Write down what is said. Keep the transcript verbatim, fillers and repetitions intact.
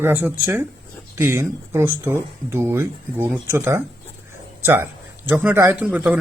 আছে হচ্ছে তিন, প্রস্থ দুই গুণ উচ্চতা চার। যখন এটা আয়তন তখন।